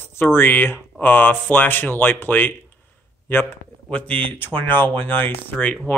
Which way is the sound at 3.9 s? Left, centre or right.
Left.